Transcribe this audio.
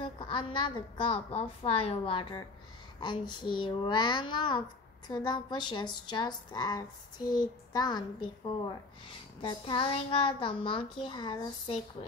Took another gulp of firewater, and he ran off to the bushes just as he'd done before. The telling of the monkey had a secret.